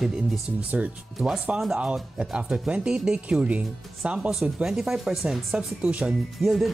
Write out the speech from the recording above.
In this research, it was found out that after 28-day curing, samples with 25% substitution yielded